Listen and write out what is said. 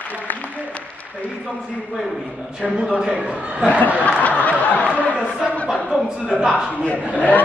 两厅院、北艺中心、卫武营全部都 take，做一个三馆共治的大巡演。